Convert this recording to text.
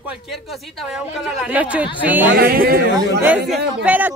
Cualquier cosita voy a buscar la Los chuchitos. Pero